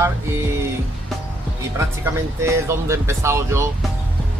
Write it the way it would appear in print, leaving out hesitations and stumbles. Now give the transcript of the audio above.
Y prácticamente es donde he empezado yo.